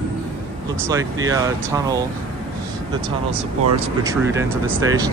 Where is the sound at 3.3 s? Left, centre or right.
Centre.